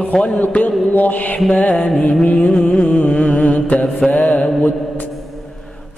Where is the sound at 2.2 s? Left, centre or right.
Left.